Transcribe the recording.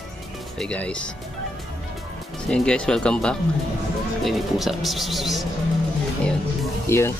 Bye guys. So yun guys, welcome back. Ay, may pusa. Psst, psst, psst. Ayan. Yun.